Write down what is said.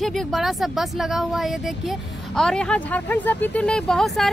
भी एक बड़ा सा बस लगा हुआ है, ये देखिए। और यहाँ झारखंड से भी तो नहीं, बहुत सारे।